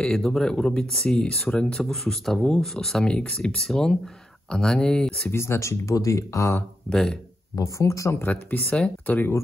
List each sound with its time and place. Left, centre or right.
0.0 s speech: centre
5.3 s speech: left
6.9 s speech: centre
7.5 s speech: left
8.3 s speech: left